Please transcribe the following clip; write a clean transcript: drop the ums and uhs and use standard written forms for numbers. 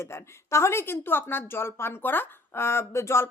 দেন, তাহলেই কিন্তু আপনার জল পান করা, জল।